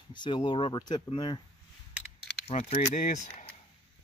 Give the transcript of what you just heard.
You see a little rubber tip in there. Run 3 of these.